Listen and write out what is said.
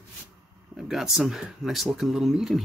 I've got some nice looking little meat in